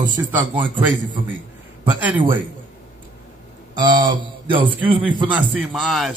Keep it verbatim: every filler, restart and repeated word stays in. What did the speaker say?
Shit start going crazy for me. But anyway, um, yo, excuse me for not seeing my eyes.